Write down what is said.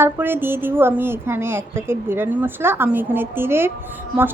তারপরে দিয়ে দিব আমি এখানে এক প্যাকেট বিরিয়ানি মশলা। আমি এখানে তীরের মশলা।